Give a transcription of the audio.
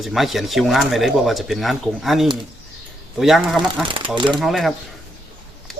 สิมาเขียนคิวงานไว้เลยบ่ว่าจะเป็นงานกงอันนี้ ตัวอย่างนะครับอ่ะขอเรื่องเขาเลยครับ